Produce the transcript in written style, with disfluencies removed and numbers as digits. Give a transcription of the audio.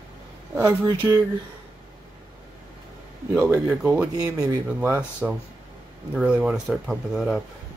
Averaging, maybe a goal a game, maybe even less. So I really want to start pumping that up.